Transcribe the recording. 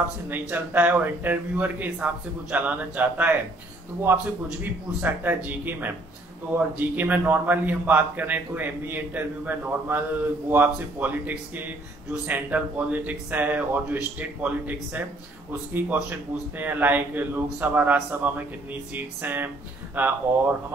से नहीं चलता है और इंटरव्यूअर के हिसाब से वो चलाना चाहता है, तो वो आपसे कुछ भी पूछ सकता है जीके में। तो और जीके में नॉर्मली हम बात करें तो एमबीए इंटरव्यू में नॉर्मल वो आपसे पॉलिटिक्स के जो सेंट्रल पॉलिटिक्स है और जो स्टेट पॉलिटिक्स है उसकी क्वेश्चन पूछते हैं, लाइक लोकसभा राज्यसभा में कितनी सीट्स हैं और।